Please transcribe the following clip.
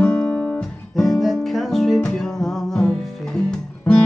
And that comes with your love, your fear.